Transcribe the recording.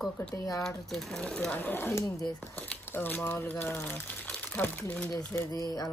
ఇంకొకటి ఆర్డర్ చేశాను, అంటే క్లీనింగ్ చేసి మామూలుగా టబ్ క్లీన్ చేసేది.